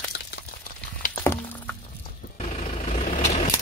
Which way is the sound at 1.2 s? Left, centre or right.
Centre.